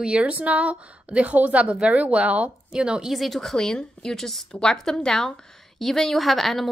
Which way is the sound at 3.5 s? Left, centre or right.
Centre.